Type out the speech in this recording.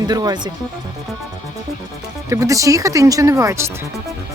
Дорозі. Ти будеш їхати і нічого не бачити.